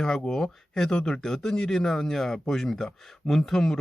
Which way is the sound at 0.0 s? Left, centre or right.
Centre.